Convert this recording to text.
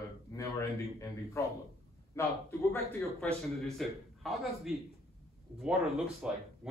Never-ending problem. Now, to go back to your question that you said, how does the water looks like?